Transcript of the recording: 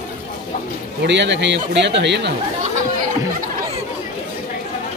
पुड़िया दिखाइए, पुड़िया तो है ही ना।